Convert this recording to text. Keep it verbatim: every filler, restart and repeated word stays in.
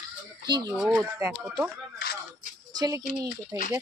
কি রোদ দেখো তো। ছেলেকে নিয়ে কোথায় যাচ্ছি?